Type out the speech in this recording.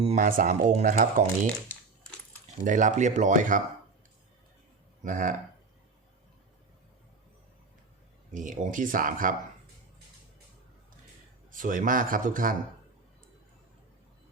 มา3องค์นะครับ กล่องนี้ ได้รับเรียบร้อยครับ นะฮะ นี่องค์ที่3ครับ สวยมากครับทุกท่าน